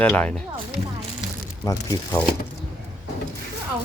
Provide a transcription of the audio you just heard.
หลายๆ เนี่ย มักพริกเผา เอา